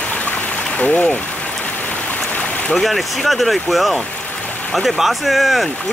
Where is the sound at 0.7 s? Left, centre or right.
Left.